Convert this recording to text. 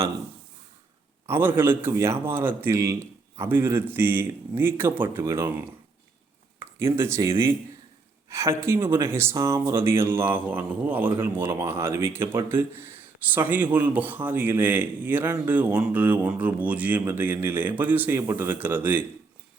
அவர்களுக்கு வியாபாரத்தில் அபிவிருத்தி நீக்கப்பட்டுவிடும். இந்த செய்தி ஹக்கீம் இப்னு ஹிசாம் ரதியல்லாஹு அன்ஹு அவர்கள் மூலமாக அறிவிக்கப்பட்டு சஹீஹுல் புகாரியிலே 2110 என்ற எண்ணிலே பதிவு செய்யப்பட்டிருக்கிறது.